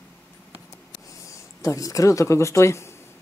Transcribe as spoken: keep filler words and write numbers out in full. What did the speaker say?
Так, открыл такой густой.